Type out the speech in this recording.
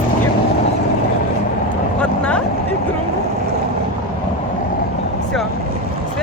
Одна і друга. Все.